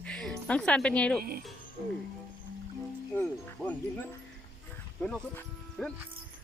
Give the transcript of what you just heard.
น้องซันเป็นไงลูก เออบนยืนขึ้น ขึ้นลูกขึ้นขึ้น